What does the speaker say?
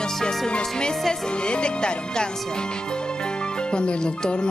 Y hace unos meses le detectaron cáncer. Cuando el doctor